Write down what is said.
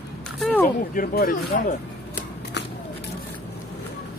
Кому в гербарий не надо?